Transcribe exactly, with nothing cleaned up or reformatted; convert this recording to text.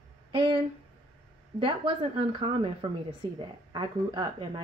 And that wasn't uncommon for me to see that. I grew up and my